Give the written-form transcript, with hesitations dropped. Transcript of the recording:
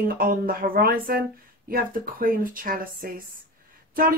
On the horizon, you have the Queen of Chalices. Darling.